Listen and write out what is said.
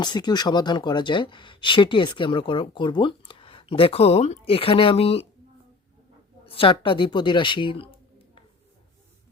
MCQ সমাধান করা যায় সেটি আজকে আমরা করব। দেখো, এখানে আমি চারটা দ্বিপদী রাশি।